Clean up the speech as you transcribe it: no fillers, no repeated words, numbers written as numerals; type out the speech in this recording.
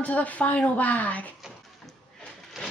To the final bag.